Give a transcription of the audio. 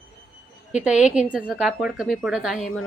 इथं 1 इंचाचं कापड कमी पडत आहे म्हणून.